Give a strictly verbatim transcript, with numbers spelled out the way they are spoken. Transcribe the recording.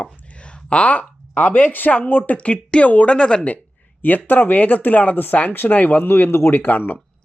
ആ അപേക്ഷ അങ്ങോട്ട് കിട്ടിയ ഉടനെ തന്നെ എത്ര വേഗത്തിലാണത് സാങ്ഷനായി വന്നു എന്ന് കൂടി കാണണം.